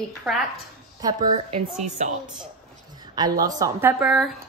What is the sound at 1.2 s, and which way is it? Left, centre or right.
Speech, right.